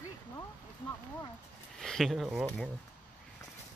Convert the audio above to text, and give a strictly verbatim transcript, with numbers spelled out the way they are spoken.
Week, no? If not more. Yeah, a lot more.